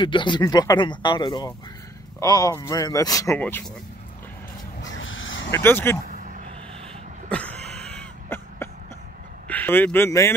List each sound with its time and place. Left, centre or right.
0.0 s speech: left
4.9 s a sound: left
5.5 s speech: centre
6.0 s vehicle: right
7.2 s cough: centre
9.5 s speech: centre